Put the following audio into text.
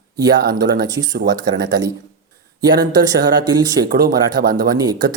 या आंदोलनाची सुरुवात करण्यात आली. यानंतर शहरातील शेकडो मराठा बांधवांनी एकत्र.